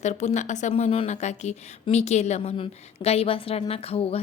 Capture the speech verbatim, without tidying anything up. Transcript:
तर पुन्हा असं म्हणू नका की मी केलं म्हणून. गाई वासरांना खाऊ घाल.